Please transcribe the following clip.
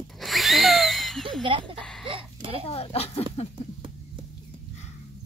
Grasa. Grasa o delgada.